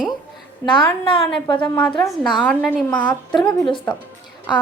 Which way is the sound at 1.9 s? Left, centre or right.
Centre.